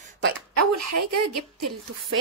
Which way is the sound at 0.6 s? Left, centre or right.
Right.